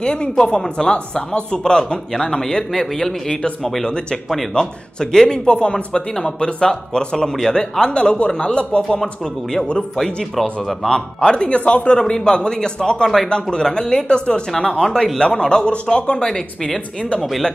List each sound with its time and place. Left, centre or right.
0.0 s speech: left
5.1 s speech: centre
7.3 s speech: centre; by 8.3 s left
8.3 s speech: centre
16.3 s speech: centre